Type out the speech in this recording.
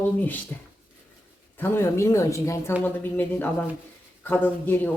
Olmuyor işte. Tanımıyor, bilmiyor çünkü. Yani tanımadığı bilmediğin adam, kadın geliyor.